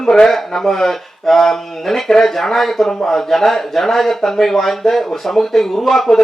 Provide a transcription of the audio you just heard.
விரும்புகிற, நம்ம நினைக்கிற ஜனநாயகத்தன்மை வாய்ந்த ஒரு சமூகத்தை உருவாக்குவதற்கு.